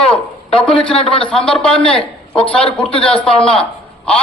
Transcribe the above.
డబ్బులు ఇచ్చినటువంటి సందర్భాన్ని ఒకసారి గుర్తు చేస్తా ఉన్నా.